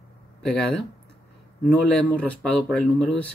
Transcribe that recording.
pegada. No la hemos raspado para el número de